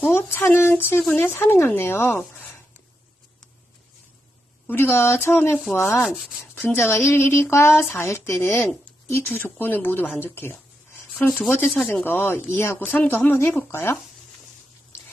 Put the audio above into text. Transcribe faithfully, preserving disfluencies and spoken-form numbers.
차는 칠분의 삼이 남네요. 우리가 처음에 구한 분자가 일, 일과 사일 때는 이 두 조건을 모두 만족해요. 그럼 두 번째 찾은 거 이하고 삼도 한번 해볼까요?